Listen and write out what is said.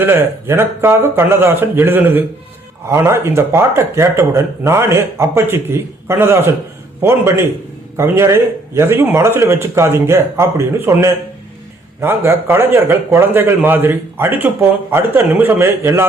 இதுல எனக்காக கண்ணதாசன் எழுதுனது. ஆனா இந்த பாட்டை கேட்டவுடன் நானே அப்பச்சிக்கு கண்ணதாசன் போன் பண்ணி, கவிஞரே எதையும் மனசுல வச்சுக்காதீங்க அப்படின்னு சொன்னேன். நாங்க கலைஞர்கள் குழந்தைகள் மாதிரி அடிச்சுப்போம், அடுத்த நிமிஷமே எல்லா.